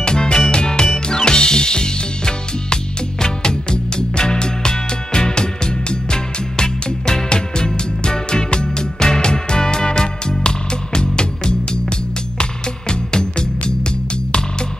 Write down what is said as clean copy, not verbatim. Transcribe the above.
(no speech)